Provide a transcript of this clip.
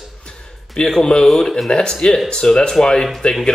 Vehicle mode, and that's it. So that's why they can get